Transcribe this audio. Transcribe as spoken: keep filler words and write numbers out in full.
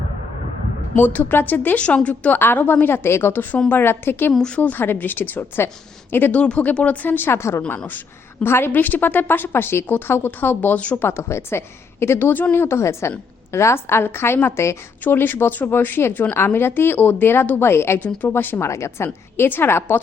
মধ্যপ্রাচ্যের দেশ সংযুক্ত আরব আমিরাতে গত সোমবার রাত থেকে মুষলধারে বৃষ্টি ঝরছে। এতে দুর্ভোগে পড়েছেন সাধারণ মানুষ। ভারী বৃষ্টিপাতের পাশাপাশি কোথাও কোথাও বজ্রপাতও হয়েছে। এতে দুজন নিহত হয়েছেন। রাস আল খাইমাতে চল্লিশ বছর বয়সী একজন আমিরাতি ও দেরা দুবাইয়ে একজন প্রবাসী মারা গেছেন। এছাড়া।